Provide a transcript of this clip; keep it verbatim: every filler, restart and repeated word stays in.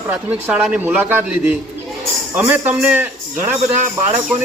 પ્રાથમિક શાળાની મુલાકાત લીધી. અમે તમને ઘણા બધા બાળકોની.